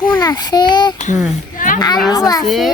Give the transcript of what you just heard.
আছে, আলু আছে।